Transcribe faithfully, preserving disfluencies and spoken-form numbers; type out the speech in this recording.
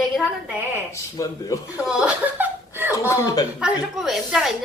얘기를 하는데 심한데요? 어, 어, 조금이 아닌데. 사실 조금 M자가 있는.